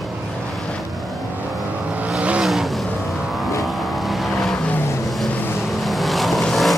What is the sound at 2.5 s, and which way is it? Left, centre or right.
Vehicle, centre.